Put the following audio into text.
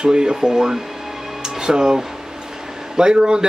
Afford. So later on